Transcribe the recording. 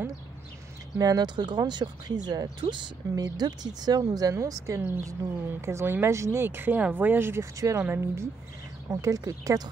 Mais à notre grande surprise à tous, mes deux petites sœurs nous annoncent qu'elles ont imaginé et créé un voyage virtuel en Namibie en quelques 4